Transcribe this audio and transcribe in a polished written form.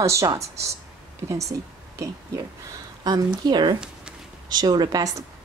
Shots you can see, okay, here. Here show the best.